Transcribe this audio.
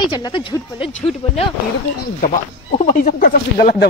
नहीं चलना तो झूठ बोलो, झूठ बोलो। तेरे को दबा। ओ भाई साहब, कसम से गला दबा।